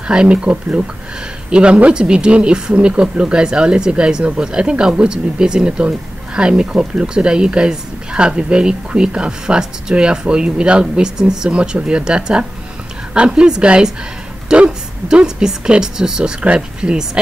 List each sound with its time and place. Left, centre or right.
0.0 s a woman's voice: right